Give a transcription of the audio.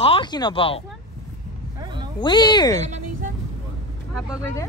Talking about? Where? That bug right there?